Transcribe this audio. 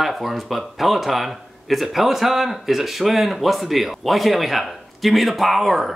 Platforms, but Peloton, is it Peloton? Is it Schwinn? What's the deal? Why can't we have it? Give me the power!